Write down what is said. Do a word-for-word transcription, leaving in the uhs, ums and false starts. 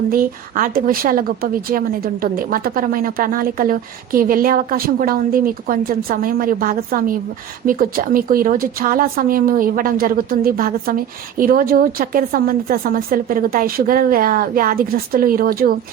ఉంది. ఆర్థిక విషయాల్లో గొప్ప విజయం అనేది ఉంటుంది. మతపరమైన ప్రణాళికలకి వెళ్ళే అవకాశం కూడా ఉంది. మీకు కొంచెం సమయం మరియు భాగస్వామి మీకు మీకు ఈరోజు చాలా సమయం ఇవ్వడం జరుగుతుంది. భాగస్వామి ఈరోజు చక్కెర సంబంధిత సమస్యలు పెరుగుతాయి. షుగర్ వ్యాధిగ్రస్తులు ఈరోజు.